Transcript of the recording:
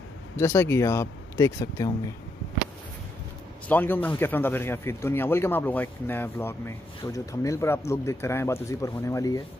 जैसा कि आप देख सकते होंगे। अस्सलाम वालेकुम, मैं हूं कैफ़ फिर दुनिया। Welcome आप लोगों का एक नया व्लॉग में। तो जो थंबनेल पर आप लोग देख कर आए हैं, बात उसी पर होने वाली है।